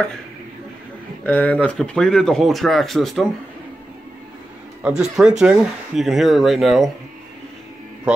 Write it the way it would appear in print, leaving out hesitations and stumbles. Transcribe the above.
And I've completed the whole track system. I'm just printing, you can hear it right now.